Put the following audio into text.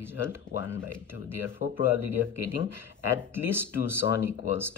Result 1 by 2. Therefore, probability of getting at least 2 son equals